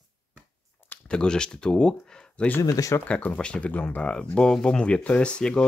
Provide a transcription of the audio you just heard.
tegożeż tytułu. Zajrzyjmy do środka, jak on właśnie wygląda, bo mówię, to jest jego